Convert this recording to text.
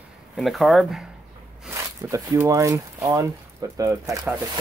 In the carb with the fuel line on, but the Taktaka